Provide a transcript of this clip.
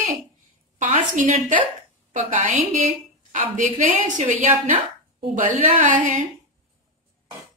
5 minute तक पकाएंगे। आप देख रहे हैं सेवैया अपना उबल रहा है।